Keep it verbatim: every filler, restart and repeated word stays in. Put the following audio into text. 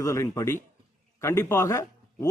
படி கண்டிப்பாக.